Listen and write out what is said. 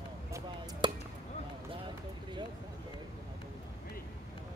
Bye-bye. 1, 2, 3.